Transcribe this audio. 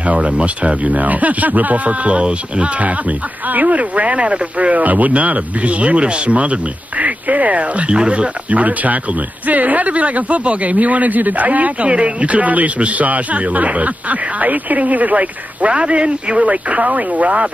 Howard, I must have you now. Just rip off her clothes and attack me. You would have ran out of the room. I would not have, because you would have smothered me. Get out. You would have tackled me. See, it had to be like a football game. He wanted you to tackle Are you kidding? You could have at least massaged me a little bit. Are you kidding? He was like, Robin, you were like calling Robin.